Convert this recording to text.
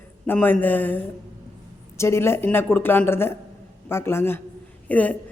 நம்ம இந்த செடியில் என்ன கொடுக்கலான்றதை பார்க்கலாங்க. இது.